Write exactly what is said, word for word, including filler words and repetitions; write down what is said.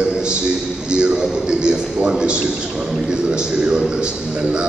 Γύρω από τη διευκόλυνση της οικονομικής δραστηριότητας στην Ελλάδα.